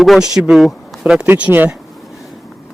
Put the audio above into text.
Długości był praktycznie.